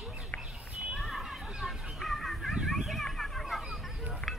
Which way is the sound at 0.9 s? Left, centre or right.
Centre.